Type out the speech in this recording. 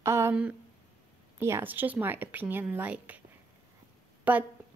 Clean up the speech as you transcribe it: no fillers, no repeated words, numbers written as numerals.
Yeah, it's just my opinion, like, but.